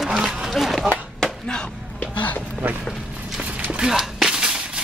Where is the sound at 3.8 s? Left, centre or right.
Centre.